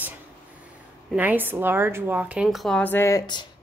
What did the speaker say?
Nice large walk-in closet.